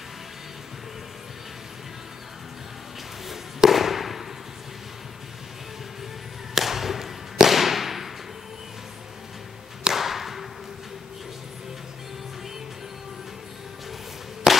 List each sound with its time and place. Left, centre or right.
3.3 s fireworks: centre
6.5 s a sound: centre
9.9 s thump: centre
14.5 s whip: centre